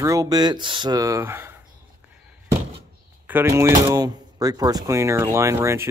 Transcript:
Drill bits, cutting wheel, brake parts cleaner, line wrenches.